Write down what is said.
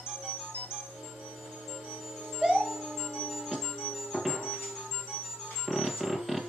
(no speech)